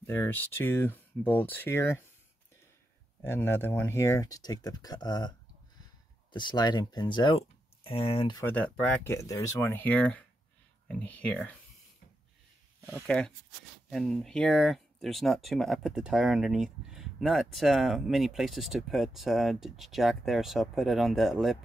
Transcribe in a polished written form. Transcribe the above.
There's two bolts here and another one here to take the sliding pins out. And for that bracket, there's one here and here. Okay, and here there's not too much. I put the tire underneath. Not many places to put the jack there, so I put it on that lip.